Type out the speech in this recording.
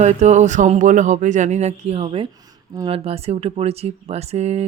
হয়তো সম্বল হবে, জানি না কি হবে। আর বাসে উঠে পড়েছি। বাসে।